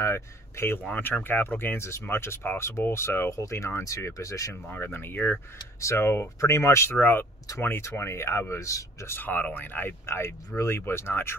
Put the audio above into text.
to pay long-term capital gains as much as possible. So holding on to a position longer than a year. So pretty much throughout 2020, I was just hodling. I really was not